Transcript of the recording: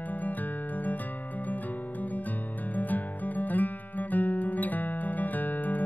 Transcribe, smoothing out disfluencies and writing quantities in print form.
(no speech)